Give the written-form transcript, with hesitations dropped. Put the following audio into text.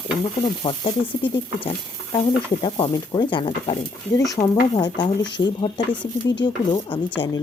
অন্য কোনো ভর্তা রেসিপি দেখতে চান, তাহলে সেটা কমেন্ট করে জানাতে পারেন। যদি সম্ভব হয় তাহলে সেই ভর্তা রেসিপি ভিডিওগুলোও আমি চ্যানেলে।